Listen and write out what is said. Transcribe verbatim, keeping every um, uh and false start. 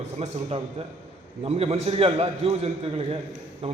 ಸಮಸ್ಯೆ ಉಂಟಾಗುತ್ತೆ. ನಮಗೆ ಮನುಷ್ಯರಿಗೆ ಅಲ್ಲ, ಜೀವ ಜಂತುಗಳಿಗೆ ನಮ್ಮ.